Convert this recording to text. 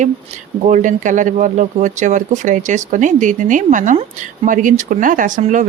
Golden కలర్లోకి వచ్చే వరకు ఫ్రై చేసుకొని దీనిని మనం మరిగించుకున్న రసంలో.